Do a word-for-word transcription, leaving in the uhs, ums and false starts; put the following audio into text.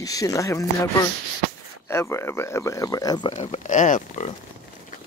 Shit, I have never, ever, ever, ever, ever, ever, ever, ever.